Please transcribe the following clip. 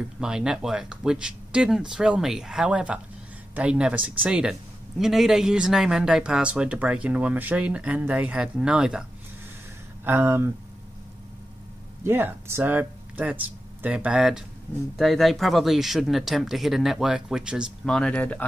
my network, which didn't thrill me. However, they never succeeded. You need a username and a password to break into a machine, and they had neither. Yeah, so they're bad. They probably shouldn't attempt to hit a network which is monitored.